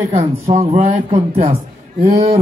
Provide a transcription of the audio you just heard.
Songwrite Contest. Ir